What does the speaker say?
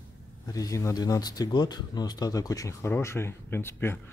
Резина 12 год, но остаток очень хороший. В принципе,